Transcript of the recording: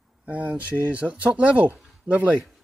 And she's at top level. Lovely.